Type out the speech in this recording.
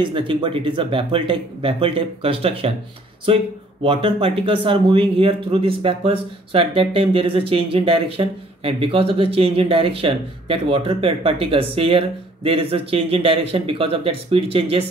Is nothing but it is a baffle type construction. So if water particles are moving here through these baffles, so at that time there is a change in direction, and because of the change in direction that water particles, say here there is a change in direction, because of that speed changes.